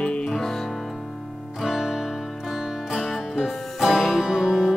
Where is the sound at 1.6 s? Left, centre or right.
Centre.